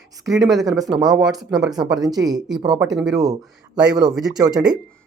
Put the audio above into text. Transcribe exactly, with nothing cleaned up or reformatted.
Screen మీద కనిపిస్తున్న మా వాట్సాప్ నెంబర్కి సంప్రదించి ఈ ప్రాపర్టీని మీరు లైవ్లో విజిట్ చేయవచ్చండి.